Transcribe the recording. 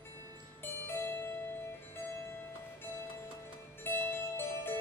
(no speech)